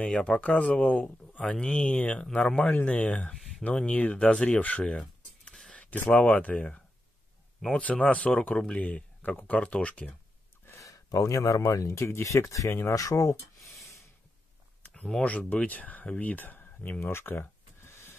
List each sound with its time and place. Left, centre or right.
0.0 s speech: centre
2.0 s speech: left
5.5 s a sound: centre
6.1 s speech: left
7.8 s speech: left
8.5 s speech: centre
8.8 s speech: left
10.7 s speech: left
15.2 s speech: left
17.0 s a sound: left